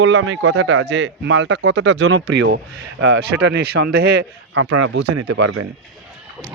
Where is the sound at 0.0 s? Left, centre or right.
Right.